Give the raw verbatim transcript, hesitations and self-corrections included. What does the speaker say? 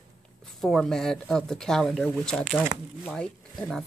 format of the calendar, which I don't like, and I